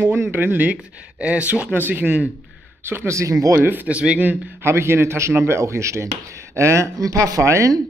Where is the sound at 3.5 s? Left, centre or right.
Right.